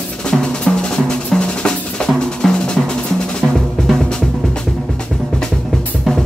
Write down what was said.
(no speech)